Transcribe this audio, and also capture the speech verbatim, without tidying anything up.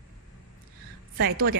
再剁点。